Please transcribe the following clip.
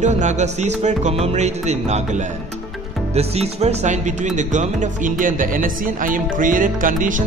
Indo-Naga ceasefire commemorated in Nagaland. The ceasefire signed between the Government of India and the NSCN-IM created conditions.